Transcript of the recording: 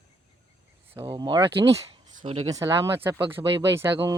So mao ra kini. So daghang salamat sa pagsubaybay sa akong.